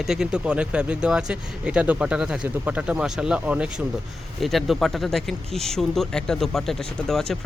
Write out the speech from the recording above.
কিন্তু অনেক ফ্যাব্রিক দেওয়া আছে। এটা দোপাট্টাটা থাকছে, দোপাট্টাটা মাশাআল্লাহ অনেক সুন্দর। এটার দোপাট্টাটা দেখেন কি সুন্দর একটা দোপাট্টা এটার সাথে দেওয়া আছে।